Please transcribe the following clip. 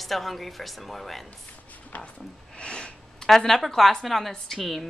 Still hungry for some more wins. Awesome. As an upperclassman on this team,